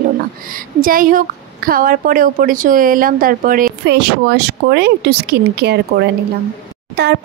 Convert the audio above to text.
না। যাই হোক, খাওয়ার পরে ওপরে চলে এলাম, তারপরে ফেস ওয়াশ করে একটু স্কিন কেয়ার করে নিলাম। তারপর।